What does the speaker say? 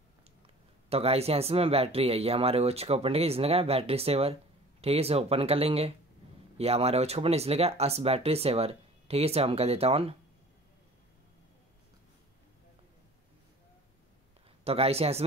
तो गाइस यहाँ से में बैटरी है, ये हमारे वॉच का ओपन है, इसमें लगा बैटरी सेवर, ठीक है, इसे ओपन कर लेंगे। ये हमारे वॉच का ओपन, इसलिए लगा अस बैटरी सेवर, ठीक है, इसे हम कर देता ऑन। तो गाइस यहाँ से।